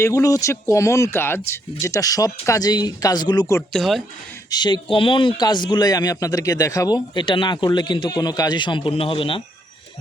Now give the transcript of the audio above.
এগুলো হচ্ছে কমন কাজ, যেটা সব কাজেই কাজগুলো করতে হয়। সেই কমন কাজগুলোই আমি আপনাদেরকে দেখাবো। এটা না করলে কিন্তু কোনো কাজই সম্পূর্ণ হবে না।